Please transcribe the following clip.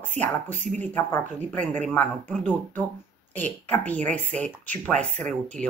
Si ha la possibilità proprio di prendere in mano il prodotto e capire se ci può essere utile.